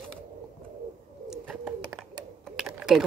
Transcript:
Kể.